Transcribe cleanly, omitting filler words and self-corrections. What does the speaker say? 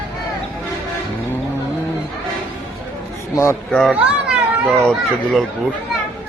Smart card দেওয়া হচ্ছে দুলালপুর।